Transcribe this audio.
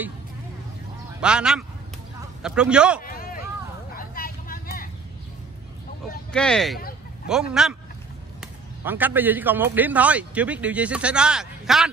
3-5. Tập trung vô. Ok. 4-5. Khoảng cách bây giờ chỉ còn một điểm thôi, chưa biết điều gì sẽ xảy ra. Khanh.